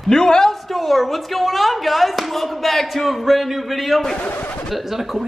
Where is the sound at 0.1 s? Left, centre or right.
Centre.